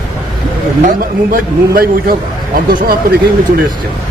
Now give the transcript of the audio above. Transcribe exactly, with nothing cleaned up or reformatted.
মুম্বাই মুম্বাই বৈঠক অর্ধসমাপ্ত রেখেই উনি চলে এসেছেন।